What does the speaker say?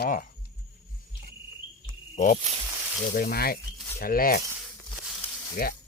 กบ ด้วยใบไม้ชั้นแรก และ